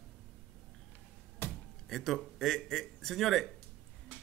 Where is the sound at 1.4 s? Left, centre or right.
Left.